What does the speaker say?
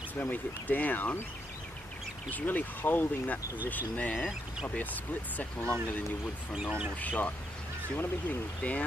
Is when we hit down, is really holding that position there, probably a split second longer than you would for a normal shot. So you want to be hitting down.